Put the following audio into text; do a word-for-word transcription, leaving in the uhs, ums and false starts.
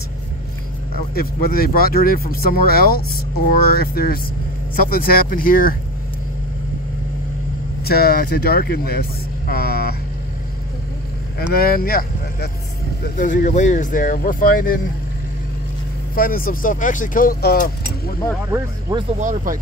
If whether they brought dirt in from somewhere else or if there's something's happened here to, to darken this. Uh, and then yeah, that's those are your layers there. We're finding finding some stuff. Actually, Co uh, Mark, where's where's the water pipe?